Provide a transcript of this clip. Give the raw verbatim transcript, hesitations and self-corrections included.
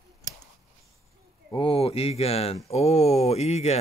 Ó, igen, ó, igen.